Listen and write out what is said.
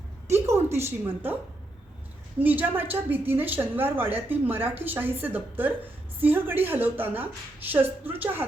ती कोणती श्रीमंत? निजामाच्या भीतीने शनिवार वाड्यातील मराठी शाहीचे दप्तर सिंहगडी हलवताना शत्रूच्या.